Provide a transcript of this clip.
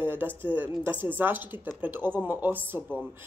Da se zaštitite pred ovom osobom.